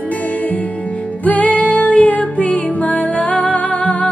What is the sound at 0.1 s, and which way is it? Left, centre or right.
Music, left.